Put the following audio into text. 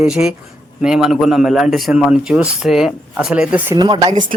చేసి మేము అనుకున్నాం ఎలాంటి సినిమాని చూస్తే అసలైతే సినిమా టాకీస్.